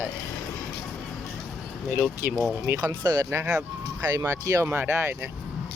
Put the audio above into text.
ไม่รู้กี่โมง มีคอนเสิร์ตนะครับ ใครมาเที่ยวมาได้นะ